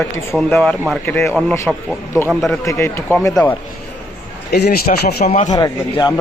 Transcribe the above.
একটি ফোন দেওয়ার, মার্কেটে অন্য সব দোকানদারের থেকে একটু কমে দেওয়ার, এই জিনিসটা সবসময় মাথায় রাখবেন যে আমরা।